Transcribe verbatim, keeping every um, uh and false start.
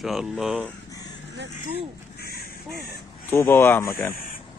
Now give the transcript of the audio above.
شاء الله. لا طوب طوبة. طوبة واقعة مكانها.